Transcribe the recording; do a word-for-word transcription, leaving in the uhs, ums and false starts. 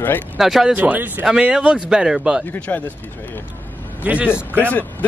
Right? Now try this one. I mean, it looks better, but you can try this piece right here. This like is this, this is.